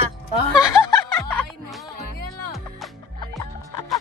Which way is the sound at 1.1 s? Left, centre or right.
Centre.